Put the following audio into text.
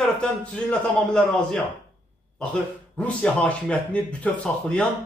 Tərəfdən sizinlə tamamilə razıyam. Axı Rusiya hakimiyyətini bütöv saxlayan.